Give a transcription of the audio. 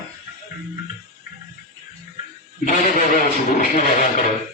गेले दोघं विष्णू भगवानकडे.